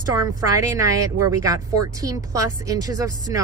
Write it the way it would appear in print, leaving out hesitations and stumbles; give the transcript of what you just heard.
Storm Friday night where we got 14 plus inches of snow.